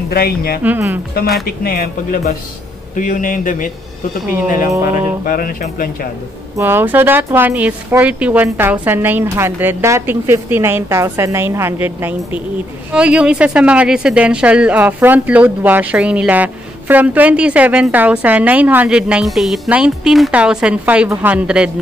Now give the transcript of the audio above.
Dry niya, automatic na yan, paglabas, tuyo na yung damit, tutupiin na lang para na siyang planchado. Wow, so that one is 41,900, dating 59,998. So, yung isa sa mga residential front load washer nila, from 27,998, 19,500.